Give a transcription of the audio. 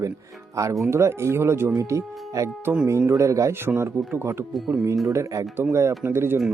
আর বন্ধুরা, এই হলো জমিটি, একদম মেইন রোডের গায়ে, সোনারপুর টু ঘটকপুকুর মেইন রোডের একদম গায়ে আপনাদের জন্য।